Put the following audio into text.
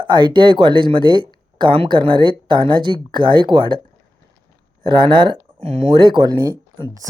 ITI कॉलेजमध्ये काम करणारे तानाजी गायकवाड, राहणार मोरे कॉलनी.